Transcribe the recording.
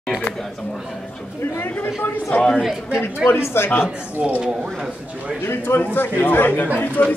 Guys, I'm working actually. Give me 20 seconds. Sorry. Give me 20 seconds. Huh? Whoa, whoa, we're in a situation. Give me 20 seconds. Hey, give me 20.